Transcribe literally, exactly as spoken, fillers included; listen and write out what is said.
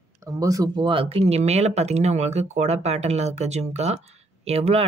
ரொம்ப சூப்பராக இருக்குது. இங்கே மேலே பார்த்தீங்கன்னா உங்களுக்கு கொடை பேட்டர்னில் இருக்க ஜும்கா எவ்வளோ.